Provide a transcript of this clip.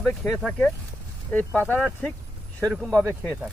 খেয়ে থাকে, এই পাতাটা ঠিক সেরকমভাবে খেয়ে থাকে।